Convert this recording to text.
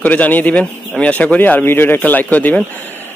করে জানিয়ে দিবেন আমি আশা করি, আর ভিডিওটা একটা লাইক করে দিবেন।